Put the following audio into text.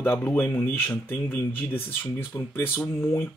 Da Blue Ammunition tem vendido esses chumbinhos por um preço muito